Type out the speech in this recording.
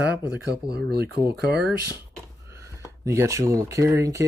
Top with a couple of really cool cars. You got your little carrying case.